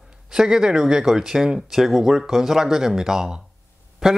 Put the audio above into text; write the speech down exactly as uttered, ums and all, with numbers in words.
세계 대륙에 걸친 제국을 건설하게 됩니다.